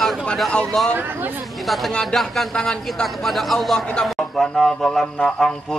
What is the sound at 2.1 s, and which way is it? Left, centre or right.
A man's voice, centre.